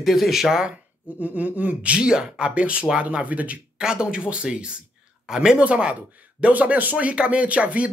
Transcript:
Desejar um dia abençoado na vida de cada um de vocês. Amém, meus amados? Deus abençoe ricamente a vida.